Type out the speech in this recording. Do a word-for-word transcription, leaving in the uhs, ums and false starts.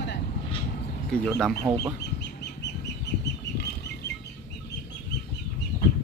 គេយកដាំហូប។